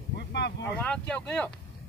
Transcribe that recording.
Por favor. Aqui alguém, ó.